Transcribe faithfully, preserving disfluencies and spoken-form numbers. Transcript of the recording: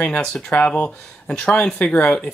Train has to travel and try and figure out if